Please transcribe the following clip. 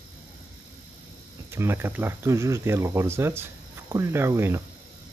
كما كتلاحظوا جوج ديال الغرزات في كل عوينه.